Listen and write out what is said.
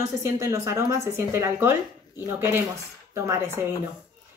No se sienten los aromas, se siente el alcohol y no queremos tomar ese vino.